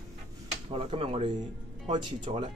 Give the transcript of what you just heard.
好啦，今日我哋開設咗咧。